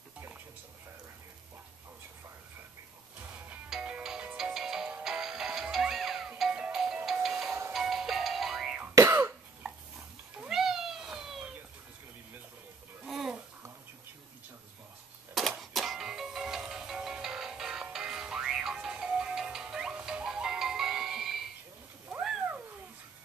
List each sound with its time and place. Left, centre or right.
3.7 s music: centre
8.9 s throat clearing: right
10.4 s cat: centre
13.0 s a sound: centre
15.6 s music: centre